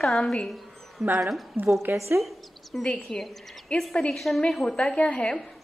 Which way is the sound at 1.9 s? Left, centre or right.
Right.